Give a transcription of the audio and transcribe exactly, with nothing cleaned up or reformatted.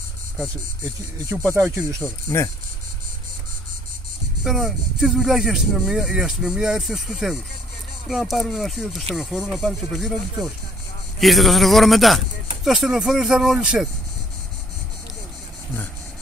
Κάτσε, εκεί, εκεί που πατάει ο κύριος τώρα. Ναι. Πέρα, τι δουλειά έχει η αστυνομία, η αστυνομία έρθε στο τέλος. Πρέπει να πάρουν ένα αρχείο του ασθενοφόρου, να πάρει το παιδί να γλιτώσει. Ήρθε το ασθενοφόρο μετά. Το ασθενοφόρο ήρθαν όλοι σετ. Ναι.